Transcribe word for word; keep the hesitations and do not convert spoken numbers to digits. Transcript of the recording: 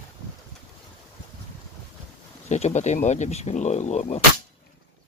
Saya coba tembak aja, bismillahirrahmanirrahim.